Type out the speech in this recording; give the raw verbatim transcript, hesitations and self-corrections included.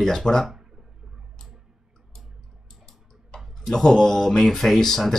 Diáspora. Lo juego main phase antes.